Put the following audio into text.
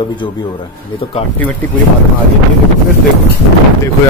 अभी जो भी हो रहा है, ये तो काटी मिट्टी पूरी बात में आ रही है। देखो देखो।